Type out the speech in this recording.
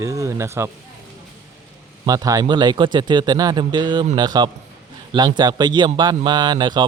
เด้อนะครับ มาถ่ายเมื่อไหร่ก็จะเจอแต่หน้าเดิมๆนะครับ หลังจากไปเยี่ยมบ้านมานะครับ